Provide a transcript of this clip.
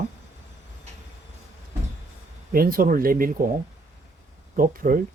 왼손을 내밀고 로프를